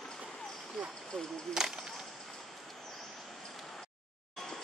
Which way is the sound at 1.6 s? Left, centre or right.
Centre.